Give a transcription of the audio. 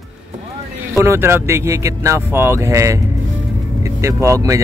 दोनों तरफ देखिए कितना फॉग है, इतने फॉग में।